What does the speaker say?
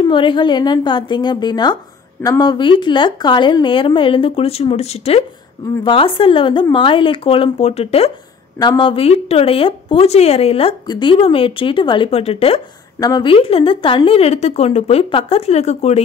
முறைகள் என்னன்னு பார்த்தீங்க அப்படின்னா, நம்ம வீட்டில் காலையில் நேரமாக எழுந்து குளிச்சு முடிச்சுட்டு வாசலில் வந்து மா இலை கோலம் போட்டுட்டு நம்ம வீட்டுடைய பூஜை அறையில் தீபம் ஏற்றிட்டு வழிபட்டுட்டு நம்ம வீட்டிலேருந்து தண்ணீர் எடுத்து கொண்டு போய் பக்கத்தில் இருக்கக்கூடிய